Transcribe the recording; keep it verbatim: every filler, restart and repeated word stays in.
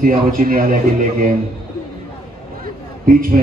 यहाँ पर चीनी आलिया के लेके बीच में।